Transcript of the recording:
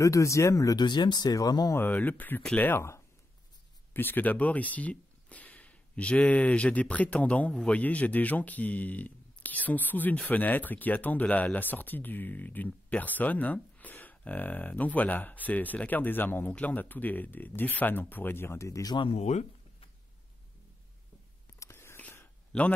Le deuxième, c'est vraiment le plus clair, puisque d'abord ici, j'ai des prétendants, vous voyez, j'ai des gens qui sont sous une fenêtre et qui attendent la sortie d'une personne. Hein. Donc voilà, c'est la carte des amants. Donc là, on a tous des fans, on pourrait dire, hein, des gens amoureux. Là, on